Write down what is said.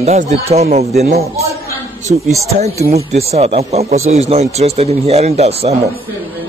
That's the turn of the north. So it's time to move to the south. And Kwankwaso is not interested in hearing that sermon.